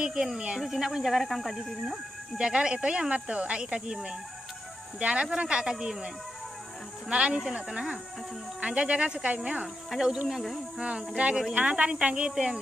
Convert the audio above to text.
Ken mia. Itu china ko jagar kam kaji kidino. Jagar etoya mato ai kaji me. Jana sarang ka kaji me. Marani seno tana ha. Acha. Anja jagar sekai me ho. Anja uju me anja. Ha, kage anta ni tangi te.